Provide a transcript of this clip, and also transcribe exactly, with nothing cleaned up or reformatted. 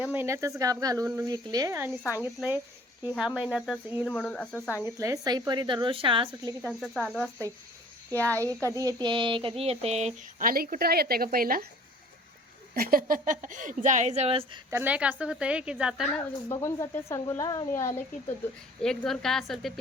या महिन्यातच गाभ घालून विकले आणि सांगितलंय की ह्या महिन्यातच येईल म्हणून असं सांगितलंय. सईपरी दररोज शाळा सुटली की त्यांचं चालू असतंय की आई कधी येते, कधी येते. आले की कुठं येते का पहिला जाळीजवळच. त्यांना एक असं होतंय की जाताना बघून जाते संगूला आणि आले की तो दो- एक दोन काय असेल ते.